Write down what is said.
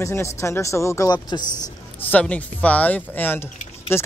Missing this tender, so we'll go up to 75, and this.